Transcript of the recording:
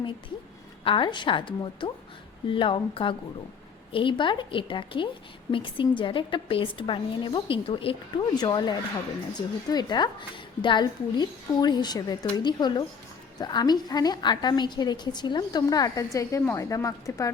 মেথি আর স্বাদ মতো লঙ্কা গুঁড়ো। এইবার এটাকে মিক্সিং জারে একটা পেস্ট বানিয়ে নেব, কিন্তু একটু জল অ্যাড হবে না, যেহেতু এটা ডালপুরির পুর হিসেবে তৈরি হলো। তো আমি এখানে আটা মেখে রেখেছিলাম, তোমরা আটার জায়গায় ময়দা মাখতে পারো।